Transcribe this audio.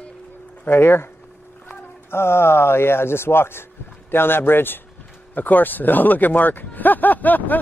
Right here. Oh, yeah, I just walked down that bridge. Of course, oh, look at Mark.